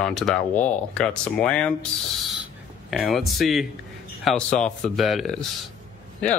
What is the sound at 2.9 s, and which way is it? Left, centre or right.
Speech, centre.